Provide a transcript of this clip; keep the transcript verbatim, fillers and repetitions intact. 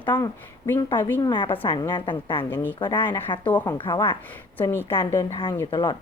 ต้องวิ่งไปวิ่งมาประสานงานต่างๆ อย่างนี้ก็ได้นะคะ ตัวของเขาอ่ะจะมีการเดินทางอยู่ตลอด